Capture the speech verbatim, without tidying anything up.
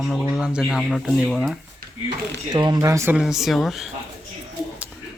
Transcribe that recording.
আমরা বললাম যে না, আমরা ওটা নিব না। তো আমরা চলে যাচ্ছি আবার।